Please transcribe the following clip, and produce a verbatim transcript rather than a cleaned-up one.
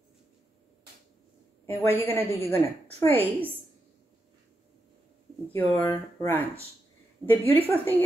And what you're gonna do, you're gonna trace your branch. The beautiful thing